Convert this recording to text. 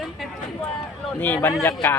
นี่บรรยากาศ